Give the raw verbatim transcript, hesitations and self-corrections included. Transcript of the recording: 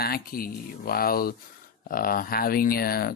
Snacky while uh, having a.